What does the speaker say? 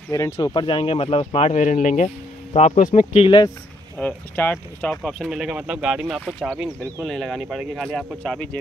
Variant से ऊपर जाएंगे, मतलब स्मार्ट वेरिएंट लेंगे, तो आपको इसमें keyless start stop का ऑप्शन मिलेगा। मतलब गाड़ी में आपको चाबी बिल्कुल नहीं लगानी पड़ेगी, खाली आपको चाबी जेब।